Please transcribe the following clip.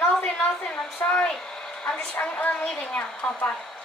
Nothing, nothing. I'm sorry. I'm leaving now. Oh, bye.